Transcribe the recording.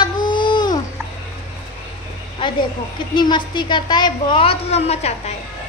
बाबू, और देखो कितनी मस्ती करता है, बहुत उधम मचाता है।